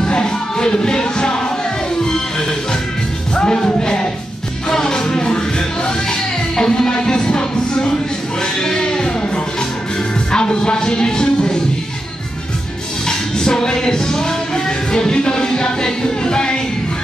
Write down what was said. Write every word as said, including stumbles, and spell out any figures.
Wait a minute, y'all. Look at that. Oh, you like this purple suit? I was watching you too, baby. So, ladies, if you know you got that good thing,